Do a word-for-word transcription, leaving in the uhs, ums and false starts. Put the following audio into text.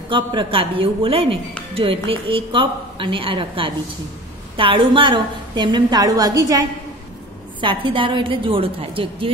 Cup રકાબી એવું બોલાય ને જો, એટલે એ કપ અને આ રકાબી છે. તાળું મારો તેમને એમ તાળું વાગી જાય. સાથીદારો એટલે જોડ થાય. જે.